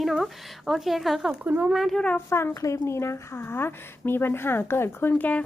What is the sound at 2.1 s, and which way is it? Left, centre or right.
Speech, left.